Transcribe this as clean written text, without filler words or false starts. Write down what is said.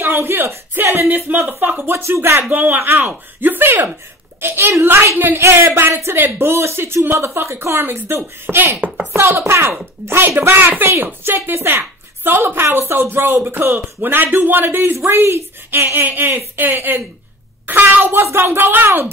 On here telling this motherfucker what you got going on. You feel me? Enlightening everybody to that bullshit you motherfucking karmics do. And Solar Power. Hey, Divine Films, check this out. Solar Power so droll because when I do one of these reads and call what's gonna go on,